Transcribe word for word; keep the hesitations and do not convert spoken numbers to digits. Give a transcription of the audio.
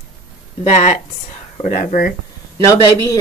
That, whatever. No baby hair.